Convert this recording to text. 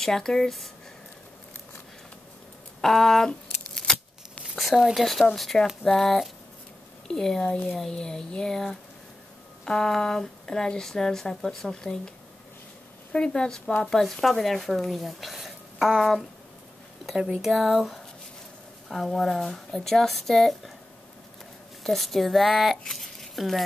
Checkers. So I just unstrapped that. Yeah. And I just noticed I put something pretty bad spot, but it's probably there for a reason. There we go. I want to adjust it. Just do that, and then.